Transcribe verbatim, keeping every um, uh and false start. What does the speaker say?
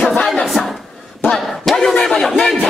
Because I mess up. But what you name on your name tag?